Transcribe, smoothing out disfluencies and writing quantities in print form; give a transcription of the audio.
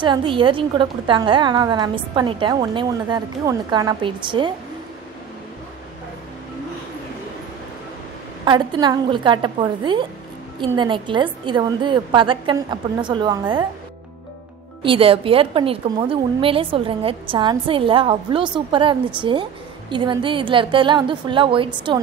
வந்து இயரிங் கூட கொடுத்தாங்க, ஆனால் அதை நான் மிஸ் பண்ணிட்டேன். ஒன்றே ஒன்று தான் இருக்குது, ஒன்று காணா போயிடுச்சு. அடுத்து நான் உங்களுக்கு காட்ட போகிறது இந்த நெக்லஸ். இதை வந்து பதக்கன் அப்படின்னு சொல்லுவாங்க. இதை பியர் பண்ணியிருக்கும் போது உண்மையிலே சொல்கிறேங்க, சான்ஸே இல்லை, அவ்வளோ சூப்பராக இருந்துச்சு. இது வந்து இதில் இருக்கிறதெல்லாம் வந்து ஃபுல்லாக ஒயிட் ஸ்டோன்.